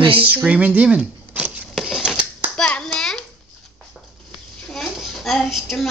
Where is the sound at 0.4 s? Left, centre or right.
Centre.